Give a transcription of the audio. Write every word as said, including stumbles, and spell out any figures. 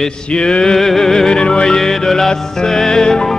Messieurs les noyés de la Seine.